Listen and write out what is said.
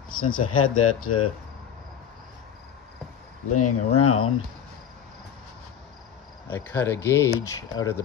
Since I had that laying around, I cut a gauge out of the